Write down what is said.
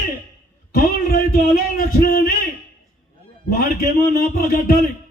కౌలు రైతు అలో లక్షణాన్ని వాడికేమో నాపా కట్టాలి.